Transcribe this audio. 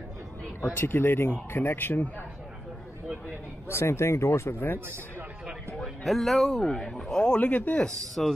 Articulating connection. Same thing, doors with vents. Hello. Oh, look at this. So